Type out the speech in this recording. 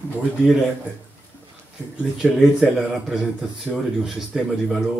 Vuol dire che l'eccellenza è la rappresentazione di un sistema di valori.